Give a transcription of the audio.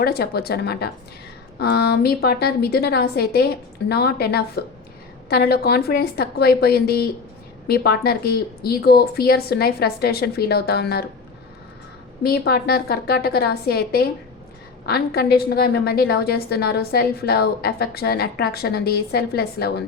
కూడా చెప్పొచ్చు అనమాట. మీ పార్ట్నర్ మిథున రాశి అయితే not enough, తనలో కాన్ఫిడెన్స్ తక్కువైపోయింది. మీ పార్ట్నర్కి ఈగో, ఫియర్స్ ఉన్నాయి, ఫ్రస్ట్రేషన్ ఫీల్ అవుతూ ఉన్నారు. మీ పార్ట్నర్ కర్కాటక రాశి అయితే అన్కండిషన్గా మిమ్మల్ని లవ్ చేస్తున్నారు. Self love, affection, attraction ఉంది, సెల్ఫ్లెస్ లవ్ ఉంది.